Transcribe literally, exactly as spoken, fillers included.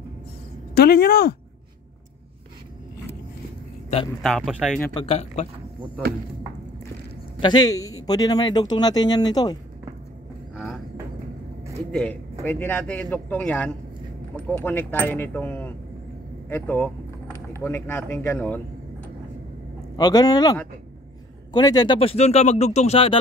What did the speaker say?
Tuloy nyo na. Ta- tapos tayo niyan pagka... Putol. Kasi pwede naman idugtong natin yan nito eh. Ha? Hindi. Pwede natin iduktong yan. Magko-connect tayo nitong ito. I-connect natin ganon. O, gano'n na lang. Ate. Connect yan, tapos doon ka magdugtong sa.